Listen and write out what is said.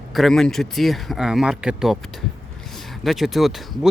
Кременчуці Маркетопт. До речі, це от.